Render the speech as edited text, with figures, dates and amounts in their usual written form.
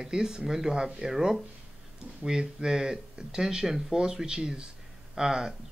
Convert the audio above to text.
Like this, I'm going to have a rope with the tension force, which is